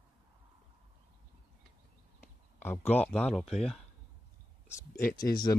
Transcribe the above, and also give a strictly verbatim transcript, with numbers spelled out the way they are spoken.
I've got that up here. It is the